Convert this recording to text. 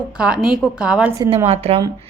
నీకు కావాల్సింది మాత్రం.